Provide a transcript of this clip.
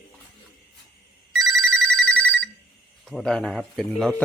โทรได้นะครับ เป็นเราเต